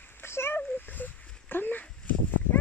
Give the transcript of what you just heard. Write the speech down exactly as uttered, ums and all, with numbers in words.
Komm mal.